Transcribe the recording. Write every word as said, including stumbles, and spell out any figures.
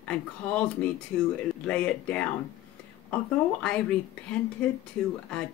and called me to lay it down. Although I repented to a